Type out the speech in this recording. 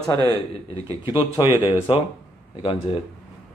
차례 이렇게 기도처에 대해서 그러니까 이제.